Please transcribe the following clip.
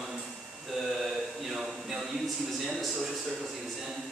the milieus he was in, the social circles he was in.